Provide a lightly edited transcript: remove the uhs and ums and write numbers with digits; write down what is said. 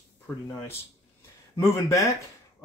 Pretty nice. Moving back,